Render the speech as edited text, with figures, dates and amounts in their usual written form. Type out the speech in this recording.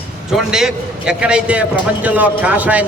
చూడండి, ఎక్కడైతే ప్రపంచంలో కాషాయం.